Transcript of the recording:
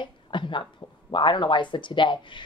I'm not, well, I don't know why I said today.